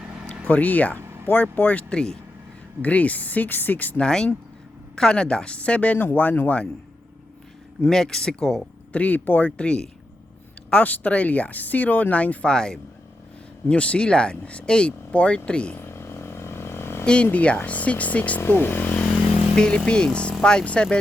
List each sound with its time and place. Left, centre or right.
0.4 s speech: left
1.0 s vehicle: right
1.3 s speech: left
4.0 s speech: centre; by 6.6 s left
7.9 s speech: centre
8.9 s speech: left
9.6 s speech: centre
15.8 s vehicle: left
17.3 s speech: left